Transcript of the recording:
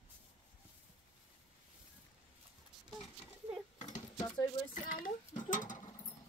چای بایستی امو.